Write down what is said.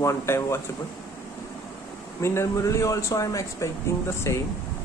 One time watchable. Minnal Murali also I am expecting the same.